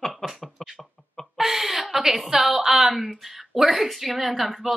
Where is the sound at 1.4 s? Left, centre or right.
Centre.